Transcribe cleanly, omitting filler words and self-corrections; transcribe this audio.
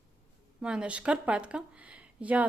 У мене шкарпетка. Я